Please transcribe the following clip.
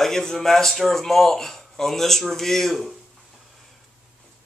I give the Master of Malt on this review.